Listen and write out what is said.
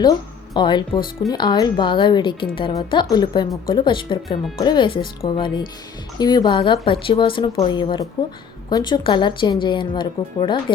Oil పోసుకుని oil బాగా వేడెక్కిన తర్వాత ఉల్లిపాయ ముక్కలు, పచ్చిమిరపకాయ ముక్కలు వేసేసుకోవాలి. ఇవి బాగా పచ్చివాసన పోయే వరకు, కొంచెం కలర్ చేంజ్ అయ్యే వరకు కూడా.